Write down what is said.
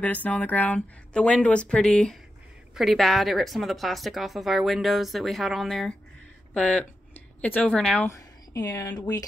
Bit of snow on the ground. The wind was pretty, pretty bad. It ripped some of the plastic off of our windows that we had on there, but it's over now, and we